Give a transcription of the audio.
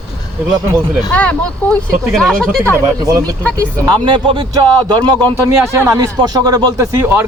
এগুলো আপনি বলছিলেন? হ্যাঁ, কইছি তো, সত্যি কেন? এগুলো সত্যি কিনা ভাই? আপনি বলেন তো একটু। মিথ্যা কিছু। আপনি পবিত্র ধর্মগ্রন্থ নিয়ে আসেন, আমি স্পর্শ করে বলতেছি। ওর।